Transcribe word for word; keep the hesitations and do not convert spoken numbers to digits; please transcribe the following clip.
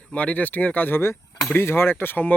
মাটি টেস্টিংয়ের কাজ হবে, ব্রিজ হওয়ার একটা সম্ভব।